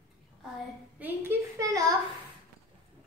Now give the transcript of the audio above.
I think it fell off.